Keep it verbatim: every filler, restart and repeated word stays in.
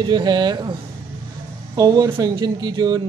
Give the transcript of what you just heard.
जो है over function की जो।